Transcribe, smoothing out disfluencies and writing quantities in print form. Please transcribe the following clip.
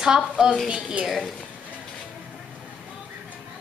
Top of the ear.